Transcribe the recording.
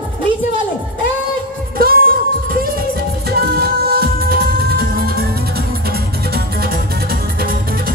नीचे वाले 1 2 3 4।